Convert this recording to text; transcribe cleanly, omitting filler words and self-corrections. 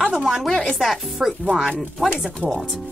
Other one, where is that fruit one? What is it called?